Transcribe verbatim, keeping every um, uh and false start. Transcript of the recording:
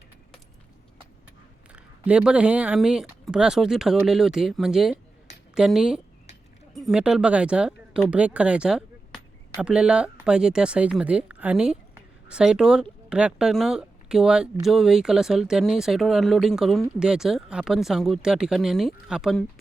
Labour हे आम्ही ब्रासवरती ठरवलेले होते, म्हणजे त्यांनी मेटल बघायचा, तो ब्रेक करायचा आपल्याला पाहिजे त्या साईजमध्ये आणि साईटवर ट्रॅक्टरनं किंवा जो व्हेकल असेल त्यांनी साईटवर अनलोडिंग करून द्यायचं, आपण सांगू त्या ठिकाणी आणि आपण.